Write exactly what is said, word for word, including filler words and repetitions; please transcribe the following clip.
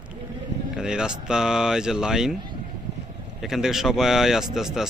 এখানে এই রাস্তায় যে লাইন, এখান থেকে সবাই আস্তে আস্তে।